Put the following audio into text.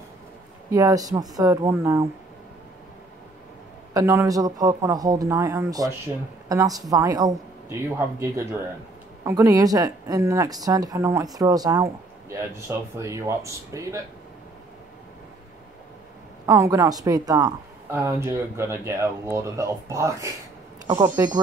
Yeah, this is my third one now. And none of his other Pokemon are holding items. Question. And that's vital. Do you have Giga Drain? I'm going to use it in the next turn, depending on what he throws out. Yeah, just hopefully you outspeed it. Oh, I'm going to outspeed that. And you're going to get a lot of health back. I've got big